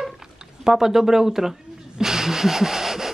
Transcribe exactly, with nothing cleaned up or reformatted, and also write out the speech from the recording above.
Папа, доброе утро.